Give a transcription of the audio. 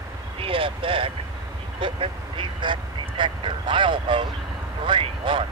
CSX, equipment defect detector, milepost 31.